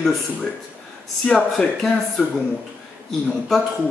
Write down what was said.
Le souhaitent. Si après 15 secondes, ils n'ont pas trouvé,